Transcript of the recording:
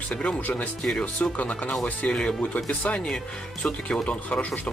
Соберем уже на стерео. Ссылка на канал Василия будет в описании. Все-таки вот он хорошо, что